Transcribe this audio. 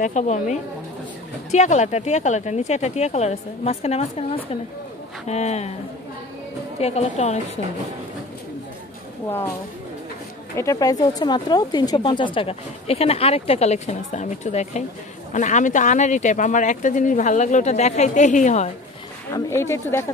দেখাবো আমি টিয়া কালারটা, টিয়া কালারটা নিচে একটা টিয়া কালার আছে, মাঝখানে মাঝখানে মাঝখানে, হ্যাঁ টিয়া কালারটা অনেক সুন্দর। ওয়াও, এটার প্রাইস হচ্ছে মাত্র 350 টাকা। এখানে আরেকটা কালেকশন আছে, আমি একটু দেখাই। মানে আমি তো আনারি টাইপ, আমার একটা জিনিস ভালো লাগলে ওটা দেখাইতেই হয়। আমি এইটা একটু দেখা।